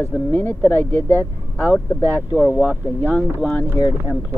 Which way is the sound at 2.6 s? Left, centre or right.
Left.